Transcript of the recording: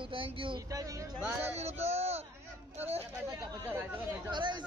Thank you. Bye. रुको। अरे अरे।